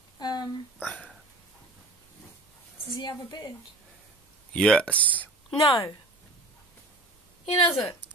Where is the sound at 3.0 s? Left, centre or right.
Left.